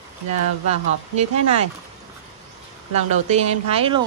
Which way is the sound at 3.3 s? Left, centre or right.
Right.